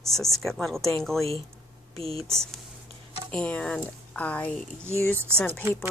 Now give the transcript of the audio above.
So it's got little dangly beads. And I used some paper.